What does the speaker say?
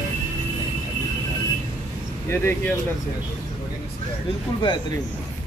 ये देखिए अंदर से बिल्कुल बेहतरीन।